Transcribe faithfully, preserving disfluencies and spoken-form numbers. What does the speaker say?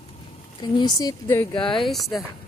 Can you see it there, guys? The